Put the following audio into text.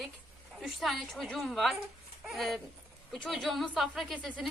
Üç tane çocuğum var. Bu çocuğumun safra kesesinin